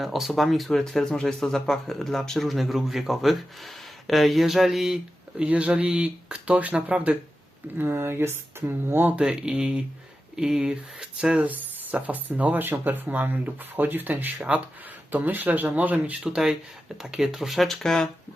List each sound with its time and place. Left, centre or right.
0.0 s speech: centre
5.4 s speech: right
7.8 s speech: right
9.1 s speech: centre
11.4 s speech: right
14.5 s speech: right
15.1 s speech: right
16.3 s speech: centre